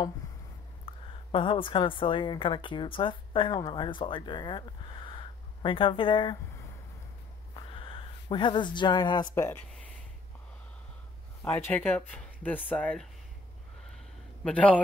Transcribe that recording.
But I thought it was kind of silly and kind of cute, so I don't know, I just felt like doing it. Are you comfy there? We have this giant ass bed. I take up this side. My dog.